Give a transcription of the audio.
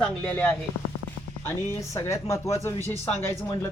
चांगलेले आहे. आणि सगळ्यात महत्त्वाचं विशेष सांगायचं म्हटलं.